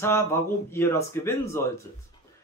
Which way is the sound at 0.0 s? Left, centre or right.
Centre.